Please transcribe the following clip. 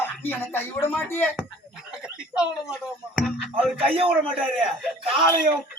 நீ எனக்கு கை விட மாட்டியே. அவர் கைய விட மாட்டாரு, காலையும்.